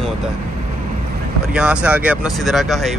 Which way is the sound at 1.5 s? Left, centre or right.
Centre.